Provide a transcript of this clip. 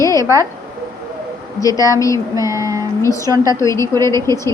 এবার যেটা আমি মিশ্রণটা তৈরি করে রেখেছিলাম।